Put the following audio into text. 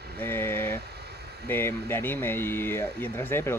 De anime y en 3D, pero.